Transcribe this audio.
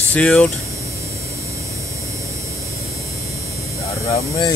Sealed. Arame.